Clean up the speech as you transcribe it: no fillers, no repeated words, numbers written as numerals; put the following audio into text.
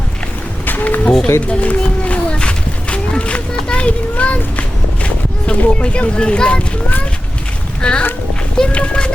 Bukid. Sa bukid ni Dylan. Ha?